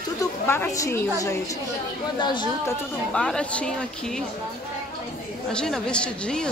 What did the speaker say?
Tudo baratinho, gente. Guarda-juta, tudo baratinho aqui. Imagina, vestidinho.